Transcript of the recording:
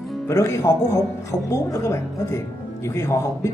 Và đôi khi họ cũng không muốn đâu các bạn, nói thiệt, nhiều khi họ không biết.